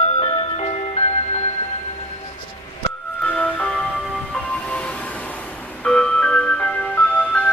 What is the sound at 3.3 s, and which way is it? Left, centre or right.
Music, left.